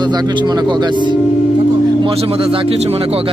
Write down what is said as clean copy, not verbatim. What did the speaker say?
Da zaključimo na koga si. Možemo da zaključimo na koga.